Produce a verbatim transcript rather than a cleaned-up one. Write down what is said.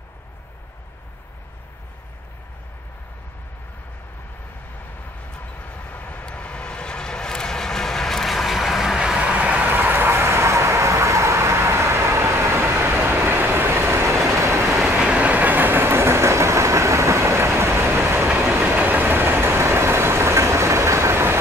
(no speech)